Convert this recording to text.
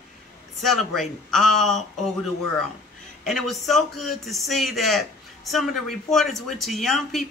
Celebrating all over the world. And it was so good to see that some of the reporters went to young people.